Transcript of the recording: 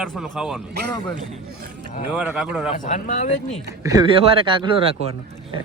400 નું ખાવાનું. બરોબર. વ્યવહાર કાગડો રાખવાનો. આવે જ નહીં. વ્યવહાર કાગડો રાખવાનો.